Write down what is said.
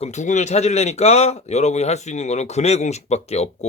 그럼 두 근을 찾으려니까 여러분이 할 수 있는 거는 근의 공식밖에 없고.